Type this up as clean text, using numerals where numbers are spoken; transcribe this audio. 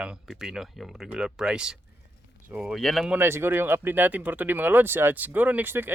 Pipino, yung regular price. So yan lang muna siguro yung update natin for today, mga lods. At siguro next week.